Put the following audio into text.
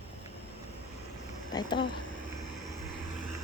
ไปต่อ